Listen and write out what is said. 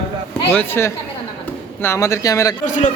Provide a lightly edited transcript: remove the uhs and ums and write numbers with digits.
হয়েছে না, আমাদের ক্যামেরা।